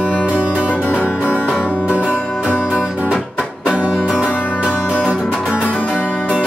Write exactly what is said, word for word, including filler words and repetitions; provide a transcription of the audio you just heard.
(no speech)